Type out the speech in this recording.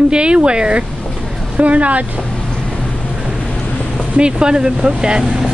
Daywear, who are not made fun of and poked at.